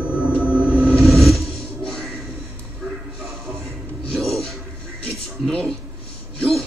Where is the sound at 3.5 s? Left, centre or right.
Right.